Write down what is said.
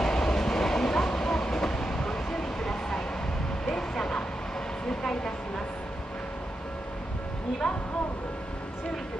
2番ホームご注意ください。電車が通過いたします。2番ホーム注意ください。